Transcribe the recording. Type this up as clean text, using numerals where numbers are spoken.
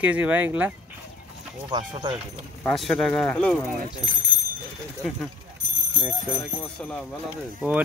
KG ভাই এগুলা? ও 500 টাকা কিলো। 500 টাকা। আচ্ছা। ওয়ালাইকুম আসসালাম, ভালো আছেন? ও।